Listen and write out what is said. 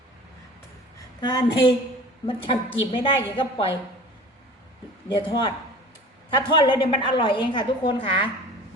ถ้าในมันจับจีบไม่ได้เดี๋ยวก็ปล่อย เดี๋ยวทอด ถ้าทอดแล้วเดี๋ยวมันอร่อยเองค่ะทุกคนค่ะ